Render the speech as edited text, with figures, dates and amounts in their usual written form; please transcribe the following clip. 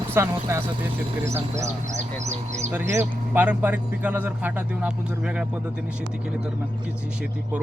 नुकसान होत नाही असं ते शेतकरी सांगताय. अटॅक नाही काही. तर हे पारंपरिक पिकाला जर फाटा देऊन आपण जर वेगळ्या पद्धतीने शेती केली तर नक्कीच ही शेती.